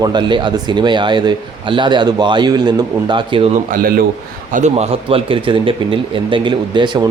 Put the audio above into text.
കൊണ്ടല്ലേ അത് സിനിമയായത്. അല്ലാതെ അത് വായുവിൽ നിന്നും ഉണ്ടാക്കിയതൊന്നും അല്ലല്ലോ. അത് മഹത്വവൽക്കരിച്ചതിന്റെ പിന്നിൽ എന്തെങ്കിലും ഉദ്ദേശമുണ്ടോ?